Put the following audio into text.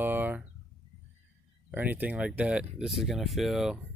or anything like that. This is gonna feel